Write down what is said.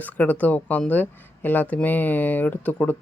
Risk எடுத்து உட்காந்து எல்லாத்தையுமே எடுத்து கொடுத்து.